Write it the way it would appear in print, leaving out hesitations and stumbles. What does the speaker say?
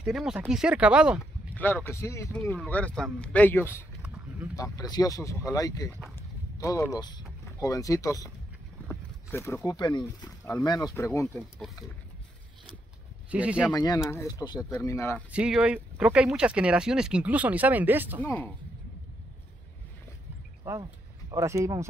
Tenemos aquí cerca, Vado. Claro que sí, son unos lugares tan bellos, tan preciosos. Ojalá y que todos los jovencitos se preocupen y al menos pregunten, porque de aquí a mañana esto se terminará. Sí, yo creo que hay muchas generaciones que incluso ni saben de esto. No. Vado. Ahora sí, vamos.